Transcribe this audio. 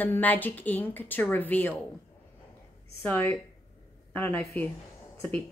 The Magic Ink to Reveal. So I don't know if you, it's a bit